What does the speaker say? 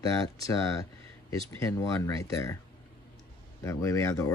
That is pin 1 right there. That way we have the